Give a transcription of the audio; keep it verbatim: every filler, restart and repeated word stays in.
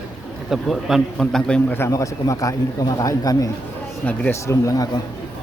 Ito po, pan- puntahan ko yung kasama kasi kumakain, kumakain kami. Nag-restroom lang ako.